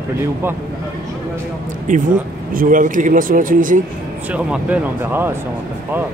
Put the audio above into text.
Appelé ou pas. Et vous, jouez avec l'équipe nationale tunisienne? Si on m'appelle, on verra. Si on m'appelle pas.